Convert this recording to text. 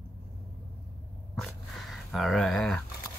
All right.